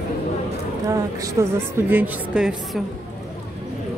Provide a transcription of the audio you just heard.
Так, что за студенческое все?